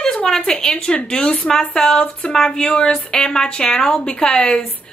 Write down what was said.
I just wanted to introduce myself to my viewers and my channel because